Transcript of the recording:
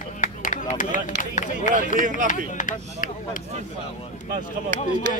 Lovely. Well done, Kean, lucky. Come on.